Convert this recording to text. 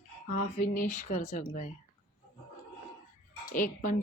हा, फिनिश कर सगळे. एक पण.